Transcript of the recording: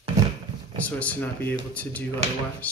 so as to not be able to do otherwise.